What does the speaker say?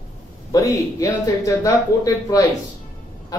ಬರೀ ಏನಂತ ಹೇಳ್ತಾ ಇದ್ದ? Quoted price.